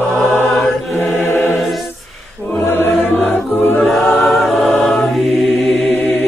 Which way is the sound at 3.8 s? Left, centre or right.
Centre.